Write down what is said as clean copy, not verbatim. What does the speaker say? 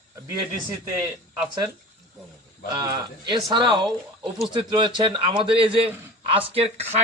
বিএডিসিতে আছেন। এছাড়াও উপস্থিত রয়েছেন আমাদের এই যে আজকের।